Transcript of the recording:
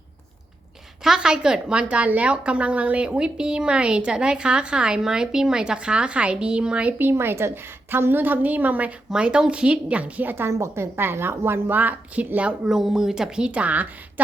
ถ้าใครเกิดวันจันทร์แล้วกำลังลังเลอุ้ยปีใหม่จะได้ค้าขายไหมปีใหม่จะค้าขายดีไหมปีใหม่จะทำนู่นทำนี่มาไหมไม่ต้องคิดอย่างที่อาจารย์บอกแต่ละวันว่าคิดแล้วลงมือจะพี่จ๋า